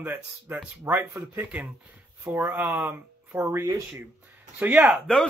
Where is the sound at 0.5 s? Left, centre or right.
Right.